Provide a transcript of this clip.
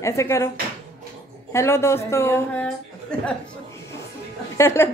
ऐसे करो, हेलो दोस्तों। हेलो।